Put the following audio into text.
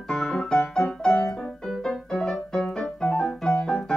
(no speech)